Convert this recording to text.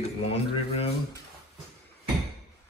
Laundry room.